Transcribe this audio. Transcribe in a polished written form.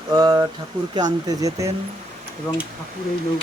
ঠাকুরকে আনতে যেতেন এবং ঠাকুর এই নৌকা।